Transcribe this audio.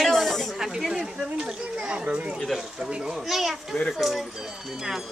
ಬೇರೆ ಕಡೆ ಹೋಗಿದ್ದಾರೆ.